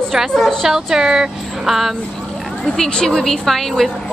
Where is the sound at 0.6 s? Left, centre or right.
Centre.